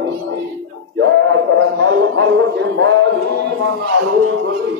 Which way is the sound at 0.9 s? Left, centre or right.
Right.